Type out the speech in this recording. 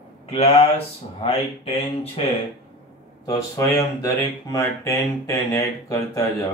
Class height 10 છે, તો સ્વયં દરેકમાં 10 10 એડ કરતા જાઓ.